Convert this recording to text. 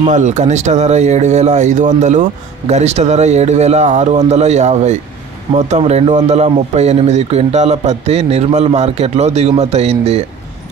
నిర్మల్ కనిష్ట ధర 7,500, గరిష్ట ధర 7,650. మొత్తం 238 క్వింటాల పత్తి నిర్మల్ మార్కెట్లో దిగుమతయింది.